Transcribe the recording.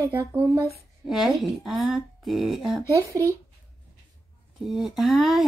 Pegar com umas R, A, T, A. Refri. T, ah,